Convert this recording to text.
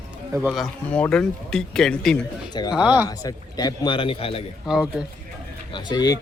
हे बघा, modern T canteen. हा. असं टॅप मार आणि खायला घे. हा, ओके. असं एक.